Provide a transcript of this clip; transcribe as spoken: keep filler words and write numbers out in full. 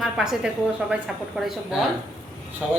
আমার পাশে থেকো, সবাই সাপোর্ট করে, সব বল। হ্যাঁ, সবাই।